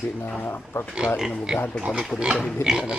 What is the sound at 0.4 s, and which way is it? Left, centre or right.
Speech, left.